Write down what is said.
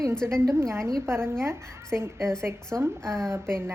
ഇൻസിഡൻറ്റും ഞാൻ ഈ പറഞ്ഞ സെക്സും പിന്നെ.